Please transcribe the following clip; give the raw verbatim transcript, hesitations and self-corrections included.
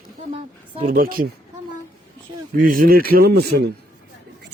Tamam. Dur bakayım. Tamam. Bir şey yok. Bir yüzünü yıkayalım mı senin?